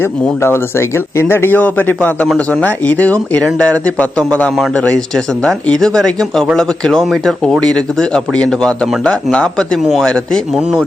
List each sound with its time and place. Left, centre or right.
0.4 s a man's voice: left; by 10.4 s centre
10.5 s speech: centre